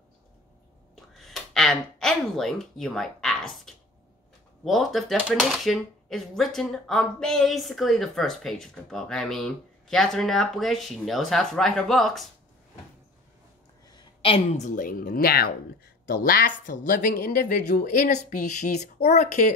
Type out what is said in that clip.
And endling, you might ask? Well, the definition is written on basically the first page of the book. I mean, Katherine Applegate, she knows how to write her books. Endling, noun. The last living individual in a species or a